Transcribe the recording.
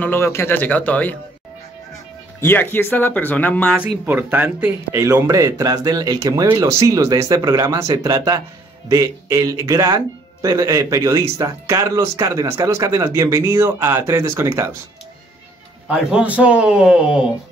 No lo veo que haya llegado todavía. Y aquí está la persona más importante, el hombre detrás del el que mueve los hilos de este programa. Se trata de el gran periodista Carlos Cárdenas. Carlos Cárdenas, bienvenido a Tres Desconectados. Alfonso.